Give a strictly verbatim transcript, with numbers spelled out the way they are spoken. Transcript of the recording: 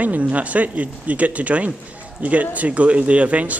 And that's it, you, you get to join. You get to go to the events.